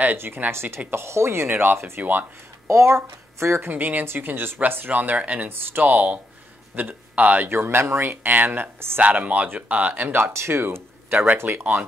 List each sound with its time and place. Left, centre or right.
0.0 s speech: right
2.7 s speech: right
3.7 s speech: right
5.5 s speech: right
10.3 s speech: right